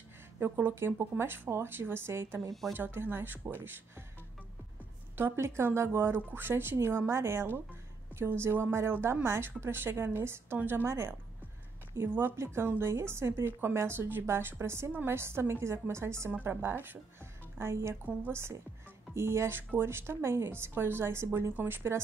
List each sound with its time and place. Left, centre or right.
0.4 s a woman's voice: right
5.1 s a woman's voice: right